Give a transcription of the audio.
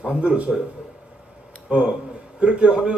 만들어져요. 그렇게 하면.